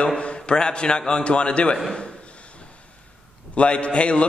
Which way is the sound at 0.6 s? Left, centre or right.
Left.